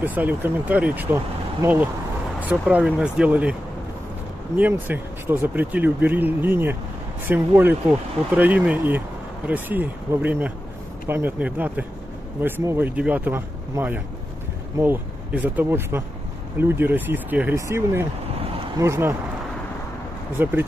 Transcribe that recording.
Писали в комментарии, что, мол, все правильно сделали немцы, что запретили в Берлине символику Украины и России во время памятных даты 8 и 9 мая. Мол, из-за того, что люди российские агрессивные, нужно запретить.